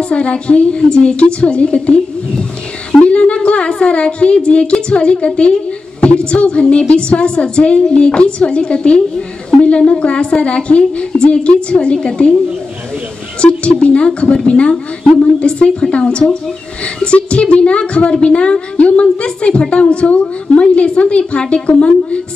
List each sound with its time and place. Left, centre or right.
0.0 s a woman's voice: left
13.4 s a woman's voice: left